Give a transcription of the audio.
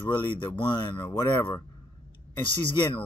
Really the one or whatever. And she's getting